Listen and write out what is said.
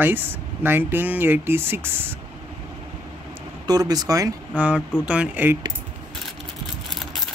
Price 1986, 2 rupees coin, 2008.